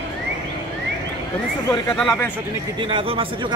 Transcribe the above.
Ναι, Θοδωρή, καταλαβαίνεις ότι είναι κιντίνα. Εδώ είμαστε δύο.